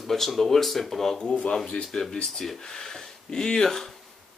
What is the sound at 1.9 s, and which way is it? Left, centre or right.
Speech, left.